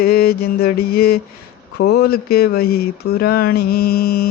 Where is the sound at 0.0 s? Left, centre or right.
Left.